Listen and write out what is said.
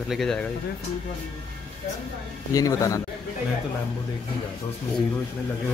लेके जाएगा ये नहीं बताना। मैं तो लैम्बो देखने गया था, उसमें जीरो इतने लगे।